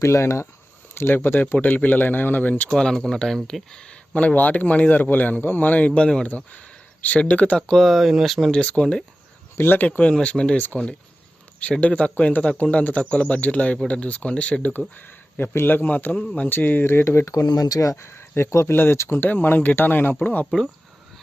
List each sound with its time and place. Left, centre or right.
0.0 s speech: left
0.9 s a man's voice: left
2.7 s speech: centre
4.1 s a man's voice: left
7.8 s speech: centre
8.5 s speech: centre
9.6 s speech: left
10.0 s speech: centre
11.8 s a man's voice: left
14.9 s speech: left
16.2 s speech: centre
16.5 s speech: left
17.2 s a man's voice: left